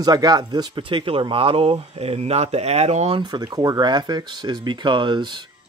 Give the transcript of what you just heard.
I got this particular model and not the add-on for the CoreGrafx is because